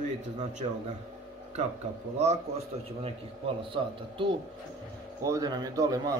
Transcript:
Vidite, znači evo ga, kapka polako, ostavit ćemo nekih pola sata tu. Ovdje nam je dole mali.